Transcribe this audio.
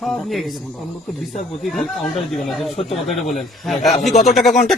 সব নিয়ে গেছে। আমরা তো বিচারপতি, খালি কাউন্টার দিবেন না, যেটা সত্য কথাটা বলেন। আপনি কত টাকা কন্ট্রাক্ট?